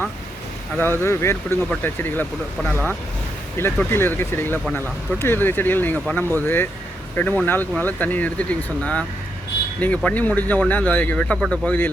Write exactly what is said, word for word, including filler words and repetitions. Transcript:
அதாவது வேர் பிடுங்கப்பட்ட செடிகளை பண்ணலாம், இல்லை தொட்டியில் இருக்க செடிகளை பண்ணலாம். தொட்டியில் இருக்க செடிகள் நீங்கள் பண்ணும்போது ரெண்டு மூணு நாளுக்கு முன்னால் தண்ணி நிறுத்திட்டிங்கன்னு சொன்னால், நீங்கள் பண்ணி முடிஞ்ச உடனே அந்த வெட்டப்பட்ட பகுதியில்.